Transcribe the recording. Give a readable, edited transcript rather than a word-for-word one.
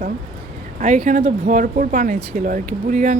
আর এখানে তো ভরপুর পানি ছিল আর কি। বুড়িগঙ্গা।